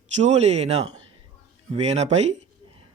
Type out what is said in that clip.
చోళేన వీణపై.